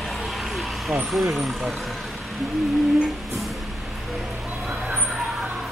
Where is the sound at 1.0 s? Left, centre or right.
Centre.